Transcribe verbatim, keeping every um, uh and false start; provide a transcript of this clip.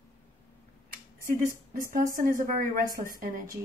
See, this, this person is a very restless energy.